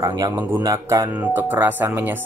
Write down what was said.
Orang yang menggunakan kekerasan.